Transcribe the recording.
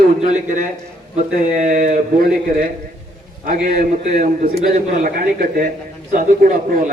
ಉಜ್ಜೋಳಿ ಕೆರೆ ಮತ್ತೆ ಬೋಳ್ಳಿ ಕೆರೆ, ಹಾಗೆ ಮತ್ತೆ ಒಂದು ಸಿಂಗರಾಜಪುರ ಲಕಾಣಿಕಟ್ಟೆ, ಸೊ ಅದು ಕೂಡ ಅಪ್ರೂವಲ್.